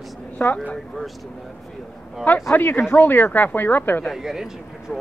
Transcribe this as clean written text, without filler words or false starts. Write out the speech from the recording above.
So, very versed in that field. How do you control the aircraft when you're up there? Yeah, you got engine control.